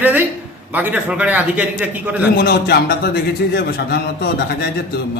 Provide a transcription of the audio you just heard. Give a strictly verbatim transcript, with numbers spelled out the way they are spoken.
দেই, বাকিটা সরকারি আধিকারিকরা কি করে কি মনে হচ্ছে? আমরা তো দেখেছি যে সাধারণত দেখা যায় যে।